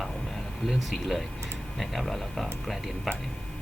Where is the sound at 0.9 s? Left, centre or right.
Centre.